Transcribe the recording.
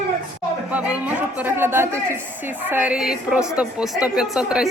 Павел може переглядати ці всі серії просто по 100-500 разів.